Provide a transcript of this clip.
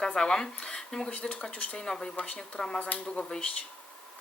Pokazałam. Nie mogę się doczekać już tej nowej właśnie, która ma za niedługo wyjść.